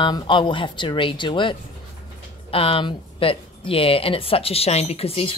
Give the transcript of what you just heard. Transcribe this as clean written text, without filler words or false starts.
I will have to redo it. But yeah, and it's such a shame because these